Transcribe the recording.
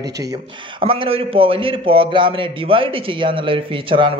ചെയ്യും. അപ്പം അങ്ങനെ ഒരു വലിയൊരു പ്രോഗ്രാമിനെ ഡിവൈഡ് ചെയ്യുക എന്നുള്ള ഒരു ഫീച്ചറാണ്.